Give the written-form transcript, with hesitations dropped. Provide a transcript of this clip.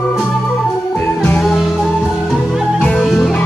(no speech)